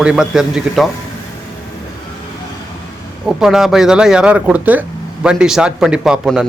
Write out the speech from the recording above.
மூலியமாக தெரிஞ்சுக்கிட்டோம். இப்போ நாம் இதெல்லாம் எரர் கொடுத்து வண்டி ஸ்டார்ட் பண்ணி பார்ப்போம்.